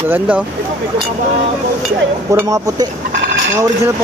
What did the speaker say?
Gaganda oh. Puro mga puti. Mga original po.